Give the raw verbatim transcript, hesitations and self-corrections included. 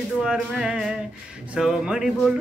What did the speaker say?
द्वार में सवा मणि बोलू।